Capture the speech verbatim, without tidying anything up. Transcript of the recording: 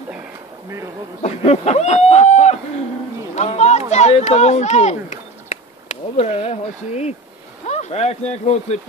A je to vonku. Dobre, hoši. Pekne, kluci.